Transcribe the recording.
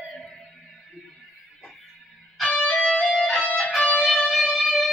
(no speech)